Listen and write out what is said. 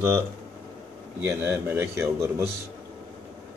Da yine melek yavrularımız.